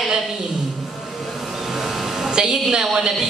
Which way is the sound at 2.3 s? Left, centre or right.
Right.